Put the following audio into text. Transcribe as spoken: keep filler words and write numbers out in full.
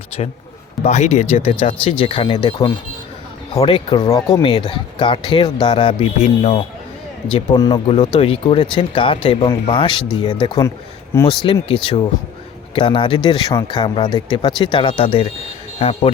করছেন। বাহিরে যেতে চাচ্ছি, যেখানে দেখুন হরেক রকমের কাঠের দ্বারা বিভিন্ন যে পণ্যগুলো তৈরি করেছেন কাঠ এবং বাঁশ দিয়ে। দেখুন মুসলিম কিছু নারীদের সংখ্যা আমরা দেখতে পাচ্ছি, তারা তাদের।